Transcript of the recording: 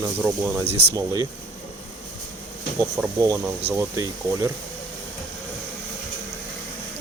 Зроблена зі смоли, пофарбована в золотий колір.